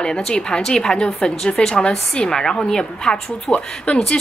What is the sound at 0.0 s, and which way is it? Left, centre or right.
A woman's voice, centre.